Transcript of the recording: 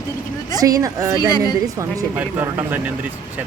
ശ്രീ ധന്വന്തരി സ്വാമി ക്ഷേത്രം. മരുത്തോർവട്ടം ധന്വന്തരി ക്ഷേത്രം.